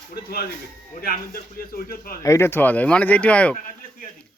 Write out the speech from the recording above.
ওটা থোয়া যাবে, ওটা আমিনদার খুলিয়েছে, ওইটাও থোয়া যাবে। এইটা থোয়া যায়, মানে যেটি হয় হোক। টাকা দিলে থুয়া দিবে।